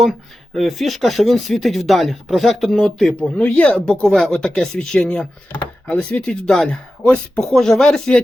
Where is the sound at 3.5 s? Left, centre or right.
Left.